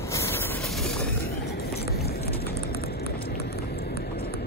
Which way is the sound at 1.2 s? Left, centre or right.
Left.